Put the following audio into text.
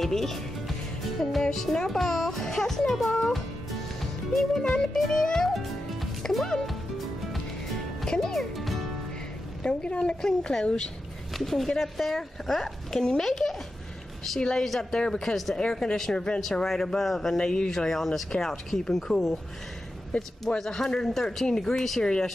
Baby. And there's Snowball. Hi, Snowball. You want on the video? Come on. Come here. Don't get on the clean clothes. You can get up there. Up. Can you make it? She lays up there because the air conditioner vents are right above, and they usually on this couch keeping cool. It was 113 degrees here yesterday.